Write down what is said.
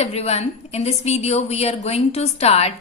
Everyone, in this video we are going to start